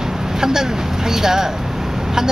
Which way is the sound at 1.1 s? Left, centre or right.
Centre.